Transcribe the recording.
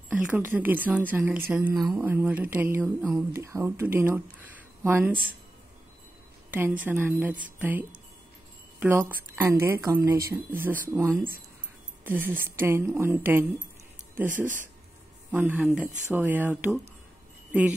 Welcome to the Kidzone channel. So now I'm going to tell you how to denote ones, tens and hundreds by blocks and their combination. This is ones, this is 10, 110, this is 100. So we have to read.